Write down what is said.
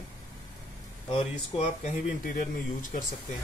और इसको आप कहीं भी इंटीरियर में यूज कर सकते हैं।